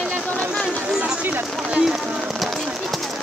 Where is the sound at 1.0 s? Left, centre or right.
Right.